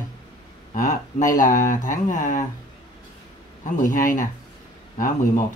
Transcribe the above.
Đó, nay là tháng 12 nè. Đó, 11.